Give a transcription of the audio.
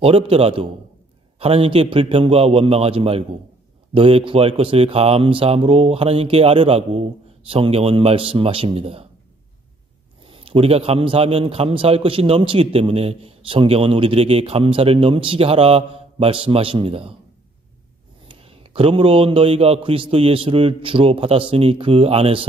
어렵더라도 하나님께 불평과 원망하지 말고 너의 구할 것을 감사함으로 하나님께 아뢰라고 성경은 말씀하십니다. 우리가 감사하면 감사할 것이 넘치기 때문에 성경은 우리들에게 감사를 넘치게 하라 말씀하십니다. 그러므로 너희가 그리스도 예수를 주로 받았으니 그 안에서